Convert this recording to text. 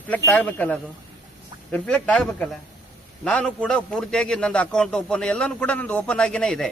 Reflect ಆಗಬೇಕಲ್ಲ, ಅದು reflect ಆಗಬೇಕಲ್ಲ. ನಾನು ಕೂಡ ಪೂರ್ತಿಯಾಗಿ ನನ್ನ ಅಕೌಂಟ್ ಓಪನ್, ಎಲ್ಲಾನು ಕೂಡ ನಂದು ಓಪನ್ ಆಗಿನೇ ಇದೆ.